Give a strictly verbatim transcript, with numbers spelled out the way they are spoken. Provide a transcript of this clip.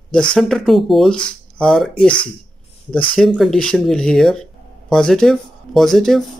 The center two poles are A C. The same condition will here, positive, positive.